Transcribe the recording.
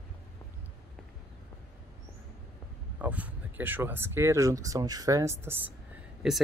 Ao fundo aqui é churrasqueira, junto com o salão de festas. Esse